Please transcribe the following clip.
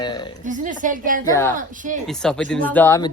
Dizine sel geldi Ya. ama şey. Biz sohbetimiz devam.